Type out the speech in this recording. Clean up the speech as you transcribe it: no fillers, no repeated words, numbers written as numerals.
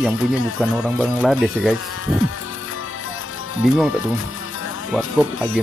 Yang punya bukan orang Bangladesh ya guys. Bingung tak tuh? Warkop AG.